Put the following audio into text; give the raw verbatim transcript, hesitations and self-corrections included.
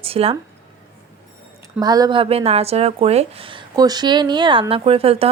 ছিলাম। ভালোভাবে নাড়াচাড়া করে কষিয়ে নিয়ে রান্না করে ফেলতে।